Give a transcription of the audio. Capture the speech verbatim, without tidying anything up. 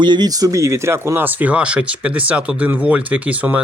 Уявіть собі, вітряк у нас фігашить п'ятдесят один вольт в якийсь момент.